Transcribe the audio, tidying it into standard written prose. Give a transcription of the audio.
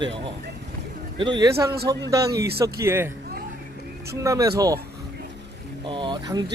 그래도 예상성당이 있었기에 충남에서 당진.